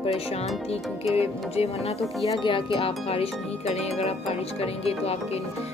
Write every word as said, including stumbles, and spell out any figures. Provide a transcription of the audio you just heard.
परेशान थी क्योंकि मुझे मना तो किया गया कि आप ख़ारिश नहीं करें, अगर आप ख़ारिश करेंगे तो आपके।